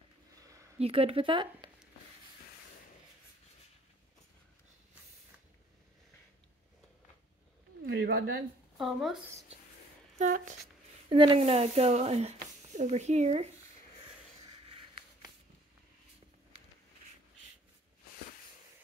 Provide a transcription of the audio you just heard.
You good with that? Are you about done? Almost. That. And then I'm gonna go over here.